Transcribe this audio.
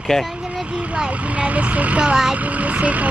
Okay. So I'm going to do the circle eyes and the circle.